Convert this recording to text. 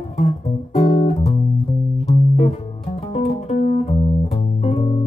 (no speech)